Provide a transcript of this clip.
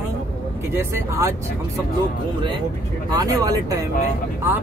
कि जैसे आज हम सब लोग घूम रहे हैं, आने वाले टाइम में आप।